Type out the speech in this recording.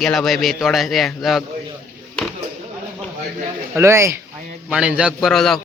ગેલાભાઈ બે તોડે છે જગ. હલો એ પાણી જગ પરો જાવ.